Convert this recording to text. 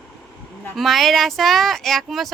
মায়ের আশা এক মাস।